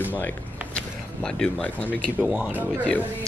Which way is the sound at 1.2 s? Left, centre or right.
Centre.